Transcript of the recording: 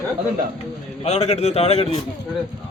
അതുണ്ടാ? അതവിടെ കിടന്നു, താഴെ കിടന്നിരുന്നു.